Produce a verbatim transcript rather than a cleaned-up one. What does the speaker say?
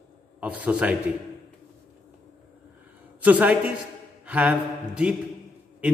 of society. Societies have deep